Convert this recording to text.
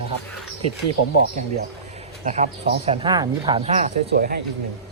นะครับ ผิดที่ผมบอกอย่างเดียว นะครับ250,000มีผ่าน5สวยๆให้อีกหนึ่ง